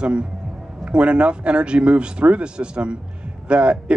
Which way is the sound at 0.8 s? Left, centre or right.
Right.